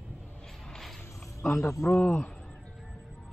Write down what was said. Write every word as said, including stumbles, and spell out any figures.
Mantap bro.